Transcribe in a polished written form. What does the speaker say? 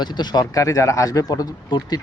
সরকারে যারা আসবে পরবর্তী।